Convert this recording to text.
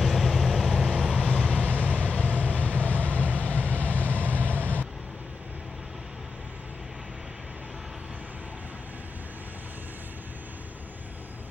(no speech)